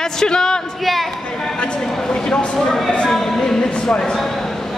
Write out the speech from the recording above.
Astronaut? Yes. Actually, we can also see in this way.